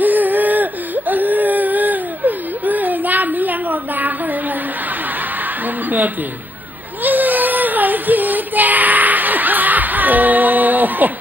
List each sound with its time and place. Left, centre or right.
0.0 s whimper: right
5.9 s a woman's voice: right
7.0 s child singing: right